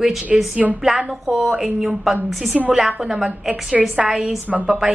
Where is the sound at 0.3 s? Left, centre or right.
Centre.